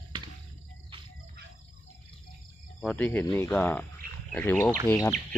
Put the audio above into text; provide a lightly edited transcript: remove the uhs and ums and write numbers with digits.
เพราะที่เห็นนี่ก็แต่ถือว่าโอเคครับ